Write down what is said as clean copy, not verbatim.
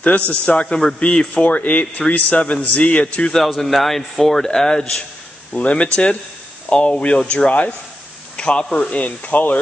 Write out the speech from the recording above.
This is stock number B4837Z, a 2009 Ford Edge Limited, all-wheel drive, copper in color.